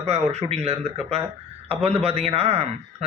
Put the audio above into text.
ஒரு ஷூட்டிங்கில் இருந்திருக்கப்ப அப்போ வந்து பார்த்தீங்கன்னா.